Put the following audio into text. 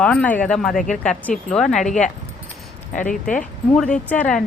బాగున్నాయి కదా మా దగ్గర కర్చీఫ్లు అని అడిగా. అడిగితే 3 తెచ్చారా?